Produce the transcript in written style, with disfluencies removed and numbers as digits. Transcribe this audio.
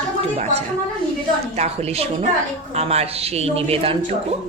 একটু বাঁচা। তাহলে শোনো আমার সেই নিবেদনটুকু।